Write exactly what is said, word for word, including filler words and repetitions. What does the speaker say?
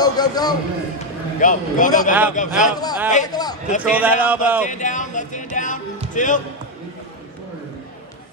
Go, go, go. Go, go, go, go, go, go, go. Out, out, out. Hey, Control that elbow. Left hand down, left hand down. Two.